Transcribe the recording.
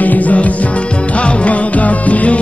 Jesus, how wonderful you.